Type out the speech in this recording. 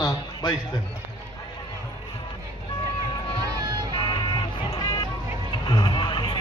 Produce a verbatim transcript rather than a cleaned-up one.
ಬಯಸ್ತೇನೆ.